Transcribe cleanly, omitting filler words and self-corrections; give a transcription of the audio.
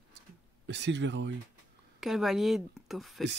Silverroy. Cavalier.